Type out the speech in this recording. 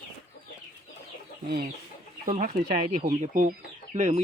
นี่ต้นผักขึ้นฉ่ายตี้ผมจะปลูก เริ่ม